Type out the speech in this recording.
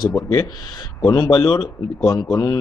Sé por qué, con un valor, con un